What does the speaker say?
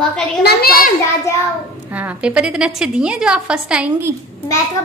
आ जाओ। हाँ, पेपर इतने अच्छे दिए हैं जो आप फर्स्ट आएंगी। मैथ का।